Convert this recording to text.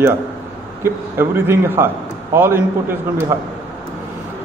Keep everything high. All input is going to be high.